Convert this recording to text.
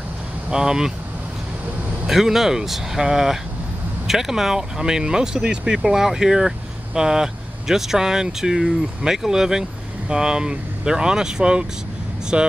Who knows? Check them out. I mean, most of these people out here just trying to make a living. They're honest folks. So.